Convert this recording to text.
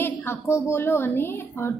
આખો બોલો અને.